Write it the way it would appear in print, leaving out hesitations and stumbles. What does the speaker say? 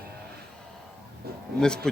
Несподівано.